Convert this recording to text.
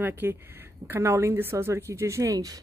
Aqui no canal Linda e Suas Orquídeas, gente.